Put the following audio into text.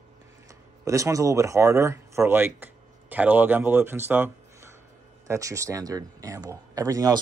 But this one's a little bit harder for like catalog envelopes and stuff. That's your standard anvil. Everything else